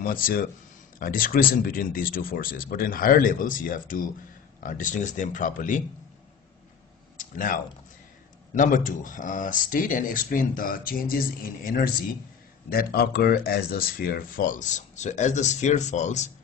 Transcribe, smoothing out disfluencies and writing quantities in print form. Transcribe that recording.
Much discretion between these two forces, but in higher levels you have to distinguish them properly. Now, number two, state and explain the changes in energy that occur as the sphere falls. So as the sphere falls,